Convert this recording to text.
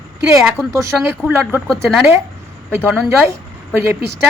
কিরে এখন তোর সঙ্গে খুব লটঘট করছে না রে ওই ধনঞ্জয়, ওই রেপিসটা?